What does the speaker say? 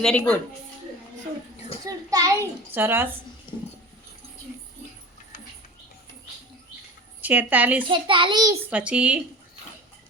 Very good. 47. સરસ. 46. 46. પછી?